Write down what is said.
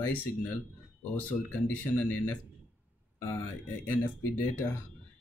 Buy signal, oversold condition and NFP data.